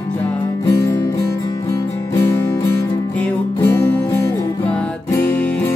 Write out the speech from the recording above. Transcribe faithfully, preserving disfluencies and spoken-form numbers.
Amor. Eu tudo a Deus.